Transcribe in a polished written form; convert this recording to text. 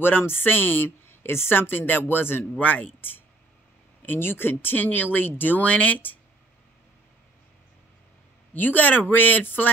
What I'm saying is something that wasn't right, and you continually doing it, you got a red flag.